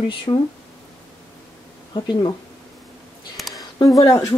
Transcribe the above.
Solution rapidement. Donc voilà, je vous